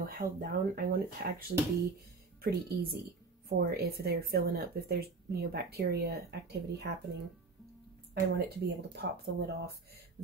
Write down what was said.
Held down. I want it to actually be pretty easy for if they're filling up, if there's, bacteria activity happening. I want it to be able to pop the lid off.